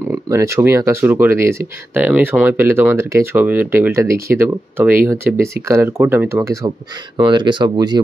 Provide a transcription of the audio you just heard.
মানে ছবি আঁকা শুরু করে দিয়েছি। তাই আমি সময় পেলে তোমাদেরকে এই ছবি টেবিলটা দেখিয়ে দেবো। তবে এই হচ্ছে basic colour code, আমি তোমাদেরকে সব বুঝিয়ে।